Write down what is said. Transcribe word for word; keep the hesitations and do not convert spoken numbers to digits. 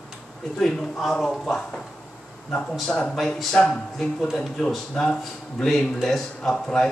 Ito ay nung araw pa na kung saan may isang lingkod ng Diyos na blameless, upright,